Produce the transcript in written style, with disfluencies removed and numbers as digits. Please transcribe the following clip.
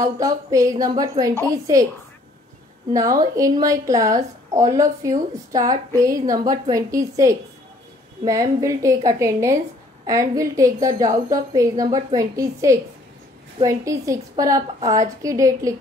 Out of page number 26. Now in my class, all of you start page number 26. Ma'am will take attendance and will take the doubt of page number 26. 26 पर आप आज की date लिख।